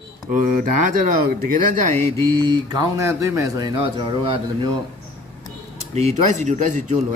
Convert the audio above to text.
ဟိုဒါကကျတော့တကယ်တမ်းကျရင်ဒီခေါင်းနဲ့သွင်းမယ်ဆိုရင်တော့ကျွန်တော်တို့ကဒီလိုမျိုးဒီ twice to twice ကျိုးလို။